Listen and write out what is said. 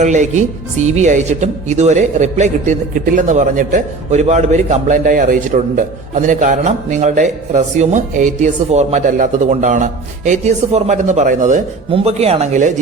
ലേക്ക് CV അയച്ചിട്ടും ഇതുവരെ reply കിട്ടില്ലെന്ന് പറഞ്ഞിട്ട് ഒരുപാട് പേര് കംപ്ലൈന്റായി അറിയിച്ചിട്ടുണ്ട്. അതിന് കാരണം നിങ്ങളുടെ resume ATS format അല്ലാത്തത് കൊണ്ടാണ്. ATS format എന്ന് പറയുന്നത് മുമ്പൊക്കെ ആണെങ്കിൽ